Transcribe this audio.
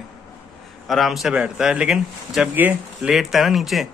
आराम से बैठता है, लेकिन जब ये लेटता है ना नीचे।